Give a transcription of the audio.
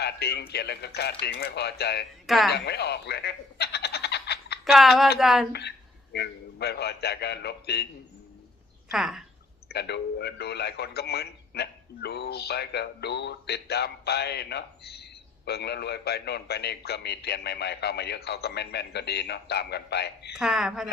ทิ้งเขียนแล้วก็ฆ่าทิ้งไม่พอใจ ค่ะ ยังไม่ออกเลย ค่ะพระอาจารย์ เออไม่พอใจก็ลบทิ้ง ค่ะ ก็ดูดูหลายคนก็มึนนะดูไปก็ดูติดตามไปเนาะเบิ่งแล้วรวยไปโน่นไปนี่ก็มีเตียนใหม่ๆเข้ามาเยอะเขาก็แม่นๆก็ดีเนาะตามกันไป ค่ะพระอาจารย์